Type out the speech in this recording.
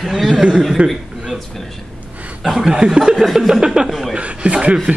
Let's finish it. Oh god. No way. He's gonna be.